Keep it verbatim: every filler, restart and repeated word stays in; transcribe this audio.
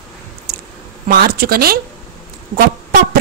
మార్చుకొని గొప్ప.